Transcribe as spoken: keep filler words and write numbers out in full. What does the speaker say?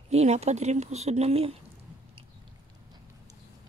Di na pa diri pusod na miyo.